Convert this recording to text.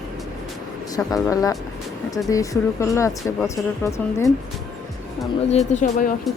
সকালবেলা এটা দিয়ে শুরু করলো আজকে বছরের প্রথম দিন। আমরা যেহেতু সবাই অসুস্থ।